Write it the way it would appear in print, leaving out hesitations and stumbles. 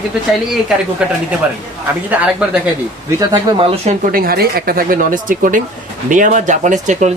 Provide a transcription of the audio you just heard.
কিন্তু চাইলে এই কারি কুকারটা নিতে পারেন। আমি যদি আরেকবার দেখাই দিই, দুইটা থাকবে মালয়েশিয়ান কোটিং হাড়ি, একটা থাকবে non stick coating, নিয়ামা Japanese technology.